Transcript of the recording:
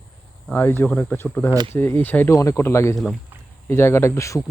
আর এই যে ওখানে একটা ছোট্ট দেখা যাচ্ছে, এই সাইডেও অনেক কটা লাগিয়েছিলাম। এই জায়গাটা একটু শুকনো।